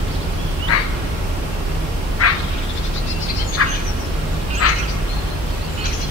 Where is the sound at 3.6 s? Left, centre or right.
Left.